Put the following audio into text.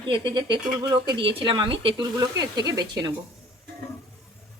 এতে যে তেঁতুলগুলোকে দিয়েছিলাম আমি, তেঁতুলগুলোকে এর থেকে বেছে নেব।